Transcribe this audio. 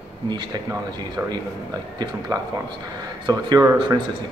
Niche technologies or even like different platforms. So if you're, for instance,